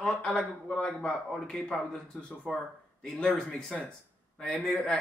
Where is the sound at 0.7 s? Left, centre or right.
Left.